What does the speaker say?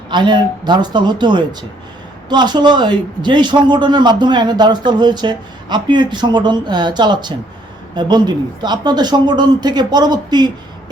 আইনের দ্বারস্থল হতে হয়েছে। তো আসলে যেই সংগঠনের মাধ্যমে আইনের দ্বারস্থল হয়েছে, আপনিও একটি সংগঠন চালাচ্ছেন বন্দিনী। তো আপনাদের সংগঠন থেকে পরবর্তী